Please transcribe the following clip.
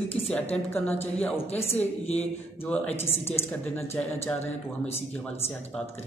तरीके से अटेम्प्ट करना चाहिए और कैसे ये जो HEC test कर देना चाह रहे हैं, तो हम इसी के हवाले से आज बात करेंगे।